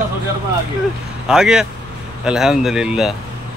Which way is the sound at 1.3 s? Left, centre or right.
Centre.